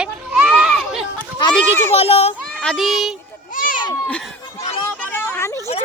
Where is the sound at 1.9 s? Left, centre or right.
Left.